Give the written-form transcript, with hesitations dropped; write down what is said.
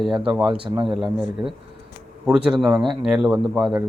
ஏற்ற வால் சின்னம் எல்லாமே இருக்குது. பிடிச்சிருந்தவங்க நேரில் வந்து பார்த்து.